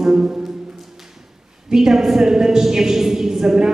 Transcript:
Witam serdecznie wszystkich zebranych.